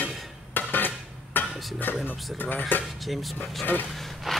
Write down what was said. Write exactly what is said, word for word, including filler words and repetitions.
A ver si la pueden observar. James Marshall.